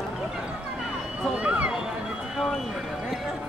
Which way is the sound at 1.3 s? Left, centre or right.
Right.